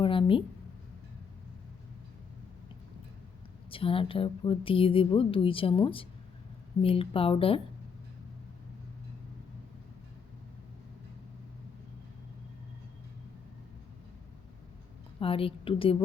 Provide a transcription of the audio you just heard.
আমি ছানাটার উপর দিয়ে দেব 2 চামচ মিল্ক পাউডার। আর একটু দেব।